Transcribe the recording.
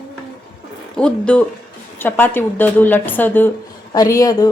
ಉದ್ದು ಚಪಾತಿ ಉದ್ದೋದು, ಲಟ್ಸೋದು, ಅರಿಯೋದು.